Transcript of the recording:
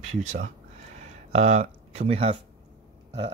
Computer. Can we have